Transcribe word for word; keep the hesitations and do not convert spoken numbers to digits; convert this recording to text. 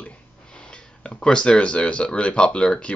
Of course, there's there's a really popular keyboard.